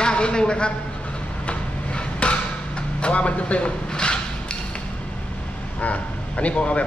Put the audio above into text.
ยากนิดนึงนะครับ เพราะว่ามันจะตึง อันนี้ผมเอาแบบ